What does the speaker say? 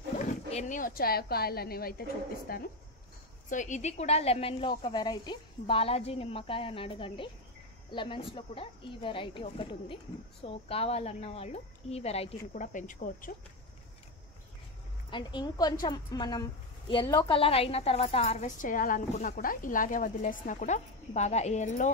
ఎన్ని వచ్చాయో కాయలు అనేవి అయితే చూపిస్తాను. సో ఇది కూడా లెమన్లో ఒక వెరైటీ, బాలాజీ నిమ్మకాయ అని అడగండి. లెమన్స్లో కూడా ఈ వెరైటీ ఒకటి ఉంది. సో కావాలన్న వాళ్ళు ఈ వెరైటీని కూడా పెంచుకోవచ్చు. అండ్ ఇంకొంచెం మనం ఎల్లో కలర్ అయిన తర్వాత హార్వెస్ట్ చేయాలనుకున్నా కూడా ఇలాగే వదిలేసినా కూడా బాగా ఎల్లో.